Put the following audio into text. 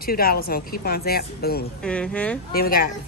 $2 on CouponZap. Boom. Mm-hmm. Then we got